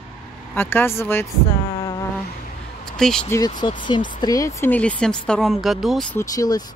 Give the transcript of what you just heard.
Оказывается, в 1973 или 1972 году случилось.